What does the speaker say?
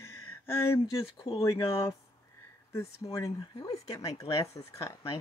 I'm just cooling off this morning. I always get my glasses caught in my